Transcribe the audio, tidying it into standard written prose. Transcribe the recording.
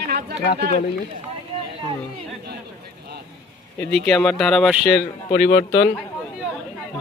Rafi bowling. এদিকে আমার ধারাভাষ্যের পরিবর্তন।